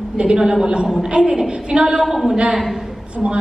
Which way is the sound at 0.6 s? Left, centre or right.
Right.